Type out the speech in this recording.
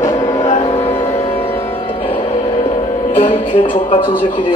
이런 개족 같은 새끼들이.